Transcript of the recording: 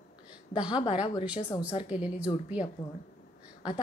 10-12 वर्ष संसार केलेली जोडपी आपण. आता.